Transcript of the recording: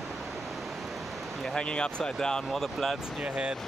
You're hanging upside down, all the blood's in your head.